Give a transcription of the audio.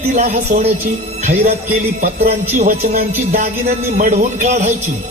तिला हसवण्याची, खैरात केली पत्रांची, वचनांची, दागिन्यांनी मढवून काढायची.